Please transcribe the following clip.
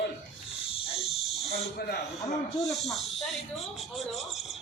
Sir, ಇದು ಅವಳು.